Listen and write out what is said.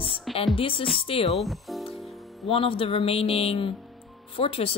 And this is still one of the remaining fortresses.